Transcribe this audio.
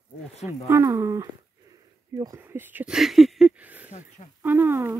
Olsun da. Ana. Yox, heç keçir. Ana.